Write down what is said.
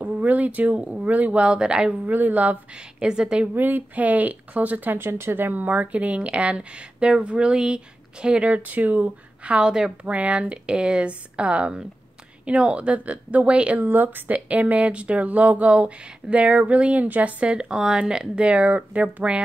really do really well that I really love is that they really pay close attention to their marketing, and they're really catered to how their brand is, you know, the way it looks, the image, their logo. They're really ingested on their brand.